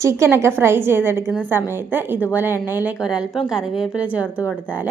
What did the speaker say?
ചിക്കനൊക്കെ ഫ്രൈ ചെയ്തെടുക്കുന്ന സമയത്ത് ഇതുപോലെ എണ്ണയിലേക്ക് ഒരല്പം കറിവേപ്പില ചേർത്ത് കൊടുത്താൽ